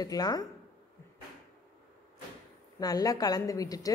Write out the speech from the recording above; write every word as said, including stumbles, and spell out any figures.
நல்லா கலந்து விட்டுட்டு.